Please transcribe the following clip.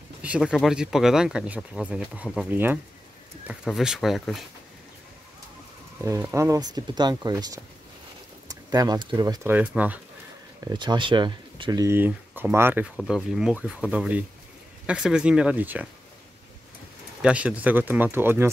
Dzisiaj taka bardziej pogadanka niż oprowadzenie po hodowli, nie? Tak to wyszło jakoś. A mam do was takie pytanko jeszcze. Temat, który właśnie teraz jest na czasie, czyli komary w hodowli, muchy w hodowli. Jak sobie z nimi radzicie? Ja się do tego tematu odniosę.